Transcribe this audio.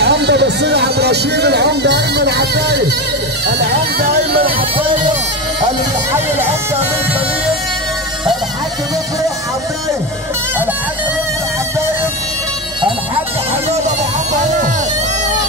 العمدة بصير عبد الرشيد، العمدة ايمن عباية، العمدة ايمن عباية اللي بيحيي العمدة امين خليل، الحاج مفرح عباية، الحاج مفرح عباية، الحاج حمادة أبو عمرو.